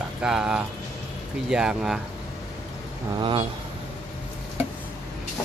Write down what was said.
Cái dàn.